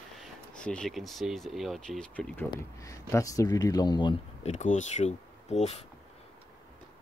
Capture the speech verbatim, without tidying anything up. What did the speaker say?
So as you can see, the E R G is pretty grotty. That's the really long one. It goes through both.